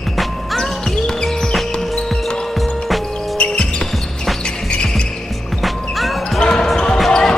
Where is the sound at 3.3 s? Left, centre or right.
Centre.